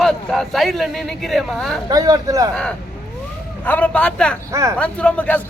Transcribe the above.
சைடுல நீ நிக்கிறியம்மா. கைவாட்டத்துல. அப்புறம் பார்த்தேன், மனசு ரொம்ப கஷ்டம்.